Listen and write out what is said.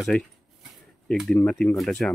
चाहिँ एक दिनमा 3 घन्टा चाहिँ।